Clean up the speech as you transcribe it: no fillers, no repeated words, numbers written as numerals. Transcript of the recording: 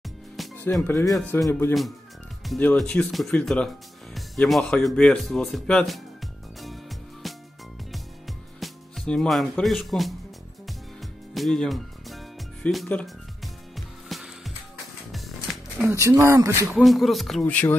Всем привет! Сегодня будем делать чистку фильтра Yamaha UBR 125. Снимаем крышку, видим фильтр. Начинаем потихоньку раскручивать.